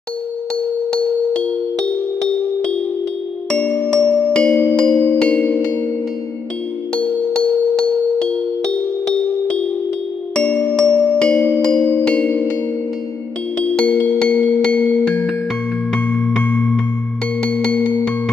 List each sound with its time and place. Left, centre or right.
3.4 s music: left
7.8 s music: centre
10.3 s music: left
13.8 s music: left
15.0 s music: centre
16.4 s music: left